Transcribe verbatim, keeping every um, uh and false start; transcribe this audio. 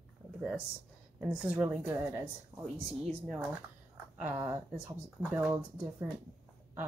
Like this. And this is really good, as all E C Es know. Uh, this helps build different